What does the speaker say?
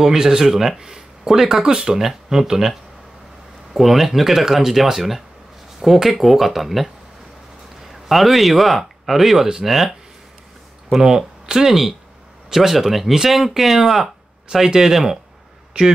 お見せするとね、これ隠すとね、もっとね、このね、抜けた感じ出ますよね。こう結構多かったんでね。あるいはですね、この常に千葉市だとね、2000件は最低でも急